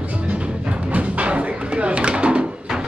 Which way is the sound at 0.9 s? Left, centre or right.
Right.